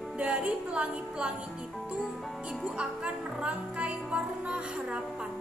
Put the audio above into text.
Dari pelangi-pelangi itu, ibu akan merangkai warna harapan.